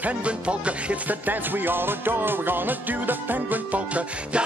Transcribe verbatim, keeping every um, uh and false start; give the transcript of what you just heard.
Penguin polka, it's the dance we all adore. We're gonna do the penguin polka.